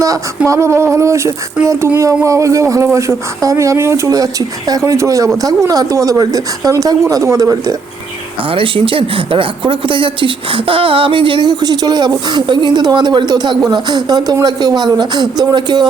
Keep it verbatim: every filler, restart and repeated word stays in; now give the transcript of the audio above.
না, মা বাবা ভালোবাসে না, তুমি আমার আমাকে ভালোবাসো। আমি আমিও চলে যাচ্ছি, এখনই চলে যাবো, থাকবো না আর তোমাদের বাড়িতে, আমি থাকবো না তোমাদের বাড়িতে। আরে শিনচ্যান, রাগ করে কোথায় যাচ্ছিস? আ, আমি যেদিকে খুশি চলে যাবো, কিন্তু তোমাদের বাড়িতেও থাকবো না। তোমরা কেউ ভালো না, তোমরা কেউ।